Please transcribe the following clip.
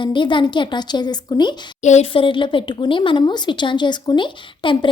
దానికి అటాచ్ చేసేసుకుని ఎయిర్ ఫ్రైయర్లో పెట్టుకుని మనము స్విచ్ ఆన్ చేసుకుని.